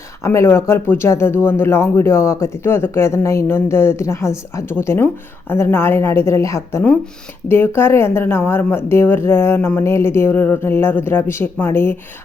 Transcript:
ಆಮೇಲೆ ಒಳಕಲ್ ಪೂಜಾದದು ಒಂದು long video ಆಕತ್ತಿತ್ತು, ಅದಕ್ಕೆ ಅದನ್ನು ಇನ್ನೊಂದು ದಿನ ಹಂಚ್ಕೋತೇನು, ಅಂದ್ರೆ ನಾಳೆ ನಾಡಿದ್ರಲ್ಲಿ ಹಾಕ್ತಾನು. ದೇವಕಾರ್ಯ ಅಂದ್ರೆ ನಾವು ದೇವರ ನಮ್ಮ ಮನೆಯಲ್ಲಿ ದೇವರನ್ನೆಲ್ಲ ರುದ್ರಾಭಿಷೇಕ ಮಾಡಿ.